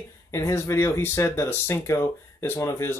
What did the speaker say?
In his video, he said that a Cinco is one of his